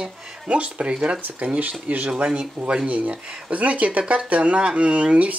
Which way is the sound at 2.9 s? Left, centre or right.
Right.